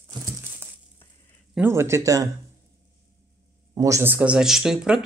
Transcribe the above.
Ну, вот это, можно сказать, что и про